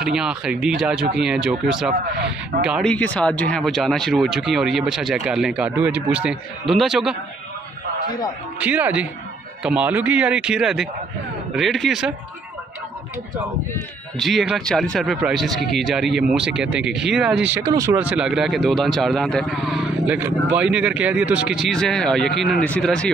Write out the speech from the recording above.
बछड़ियाँ ख़रीदी जा चुकी हैं जो कि उस तरफ गाड़ी के साथ जो है वो जाना शुरू हो चुकी हैं। और ये बच्चा चेक कर लें, काटू है जी, पूछते हैं दुंदा चौका खीरा जी, कमाल होगी यार, ये खीरा है। रेट की है सर जी? 1,40,000 रुपये प्राइस इसकी की जा रही है। मुंह से कहते हैं कि खीरा जी, शक्ल और सूरत से लग रहा है कि दो दांत चार दांत है, लेकिन भाई ने अगर कह दिया तो उसकी चीज़ है, यकीनन इसी तरह से।